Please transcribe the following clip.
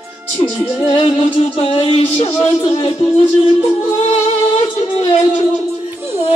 却忍不住悲伤，在不知不觉中。